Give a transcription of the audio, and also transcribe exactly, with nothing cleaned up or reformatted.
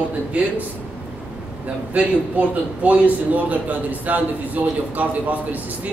Important terms, the very important points in order to understand the physiology of cardiovascular system.